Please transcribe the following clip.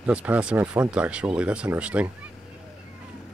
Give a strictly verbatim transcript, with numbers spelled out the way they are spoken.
That's passing in front, actually. That's interesting.